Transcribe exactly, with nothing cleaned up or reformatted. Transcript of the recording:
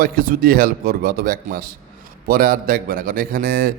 কিছু দিয়ে হেল্প করবে, অথবা এক মাস পরে আর দেখবে না, কারণ এখানে।